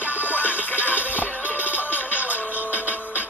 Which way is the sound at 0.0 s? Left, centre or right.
Right.